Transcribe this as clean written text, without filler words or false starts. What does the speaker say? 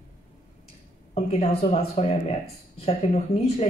Und genauso war es heuer März. Ich hatte noch nie schlechte